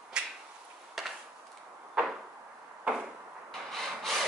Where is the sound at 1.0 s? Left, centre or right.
Centre.